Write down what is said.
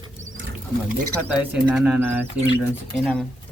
આમાં દેખાતા હશે નાના નાના ચિલ્ડ્રન્સ એના.